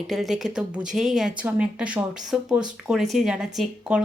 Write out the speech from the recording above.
Title দেখে তো বুঝেই গেছো, আমি একটা শর্টসও পোস্ট করেছি, যারা চেক করো।